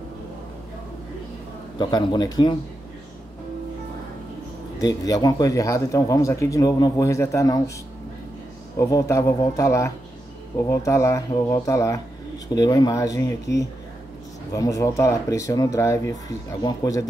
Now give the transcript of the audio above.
Tocar no bonequinho. De alguma coisa de errado, então vamos aqui de novo. Não vou resetar não. Vou voltar, vou voltar lá. Vou voltar lá, vou voltar lá. Escolher uma imagem aqui. Vamos voltar lá. Pressiona o drive. Alguma coisa.